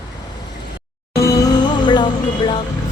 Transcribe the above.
Block block.